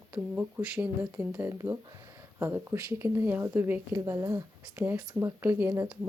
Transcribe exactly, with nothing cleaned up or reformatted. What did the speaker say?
ತುಂಬ ಖುಷಿಯಿಂದ ತಿಂತಾಯಿದ್ಲು. ಅದು ಖುಷಿಗಿನ್ನ ಯಾವುದು ಬೇಕಿಲ್ವಲ್ಲ. ಸ್ನ್ಯಾಕ್ಸ್ ಮಕ್ಳಿಗೆ ಏನಾದರೂ.